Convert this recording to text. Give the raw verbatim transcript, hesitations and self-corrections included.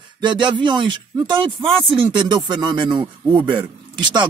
de, de aviões. Então é fácil entender o fenômeno Uber, que está